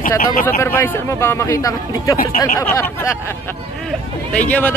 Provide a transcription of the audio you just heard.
Shout out mo supervisor mo, baka makita ka dito sa labas. Thank you, madam.